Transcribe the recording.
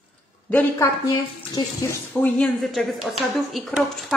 Delikatnie czyścisz swój języczek z osadów i krok czwarty.